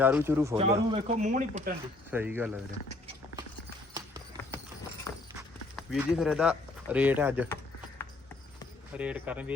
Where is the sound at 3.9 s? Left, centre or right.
Centre.